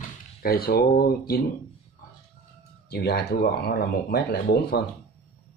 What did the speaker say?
Cây số 9, chiều dài thu gọn nó là 1,04 m.